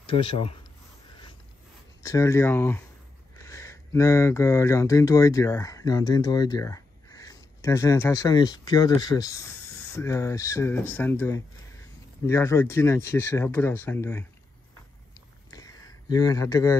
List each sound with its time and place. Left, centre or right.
0.0 s speech: left
2.0 s speech: centre
15.5 s a sound: centre